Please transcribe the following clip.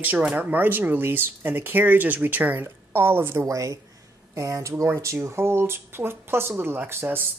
Make sure on our margin release and the carriage is returned all of the way, and we're going to hold plus a little excess.